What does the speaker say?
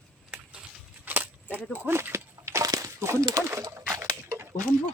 ได้แล้วทุกคน ทุกคน ทุกคน ทุกคนดู